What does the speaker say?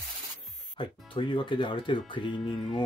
はい。というわけで、ある程度クリーニングを